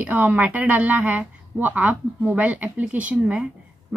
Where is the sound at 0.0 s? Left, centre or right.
Right.